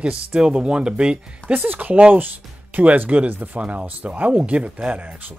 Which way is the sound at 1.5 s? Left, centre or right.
Right.